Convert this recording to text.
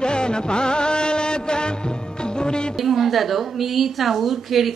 Mohan Jadhav, मी चाहूर खेड.